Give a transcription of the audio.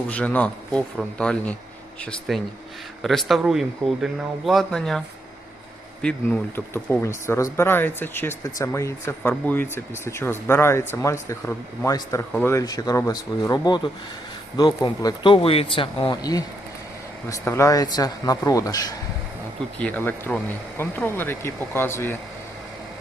Довжина по фронтальній частині. Реставруємо холодильне обладнання під нуль, тобто повністю розбирається, чиститься, миється, фарбується, після чого збирається, майстер холодильщик робить свою роботу, докомплектовується і виставляється на продаж. Тут є електронний контролер, який показує.